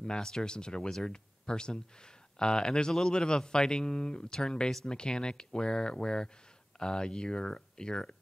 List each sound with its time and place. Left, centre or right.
0.0 s speech: centre